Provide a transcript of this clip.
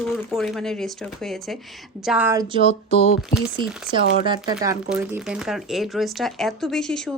পরিমাণে রিস্টক হয়েছে। যার যত পিস ইচ্ছা অর্ডারটা ডান করে দিবেন, কারণ এই ড্রেসটা এত বেশি।